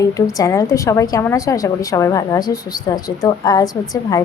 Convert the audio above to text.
YouTube channel. তো সবাই কেমন আছো? আশা করি সবাই ভালো আছো, সুস্থ আছো। তো আজ হচ্ছে ভাই।